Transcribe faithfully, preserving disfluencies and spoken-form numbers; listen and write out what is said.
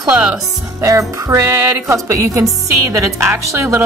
Close. They're pretty close, but you can see that it's actually a little